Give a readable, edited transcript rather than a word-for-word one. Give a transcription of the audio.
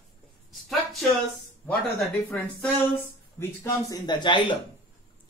structures, what are the different cells which comes in the xylem.